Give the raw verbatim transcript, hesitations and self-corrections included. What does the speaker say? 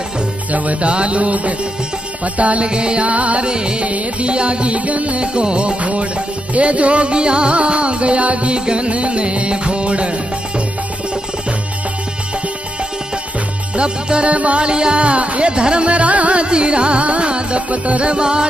चौदह लोग पताल गया रे दिया गिगन को फोड़, ए जोगिया गया गिगन ने फोड़। दफ्तर वालिया ये धर्मराजीरा दफ्तर वालिया।